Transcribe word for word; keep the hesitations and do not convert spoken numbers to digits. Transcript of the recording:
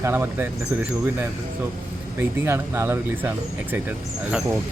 കാണാൻ പറ്റട്ടെ. പിന്നെ സുരേഷ് ഗോപി ഉണ്ടായിരുന്നു. സോ വെയിറ്റിംഗ് ആണ്, നാളെ റിലീസാണ്. എക്സൈറ്റഡ്. അത് ഫോർ.